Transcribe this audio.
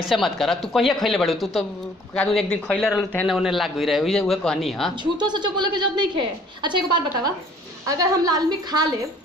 ऐसे मत कर, तू कहिया खैले बड़ू? तू तो कानून एक दिन खैले रहलू थे ना, ओने लाग गई रहे, उहे कहनी। हां। झूठो सचो बोले के जरूरत नहीं है। अच्छा, एगो बात बतावा, अगर हम लाल मिर्च खा लेब।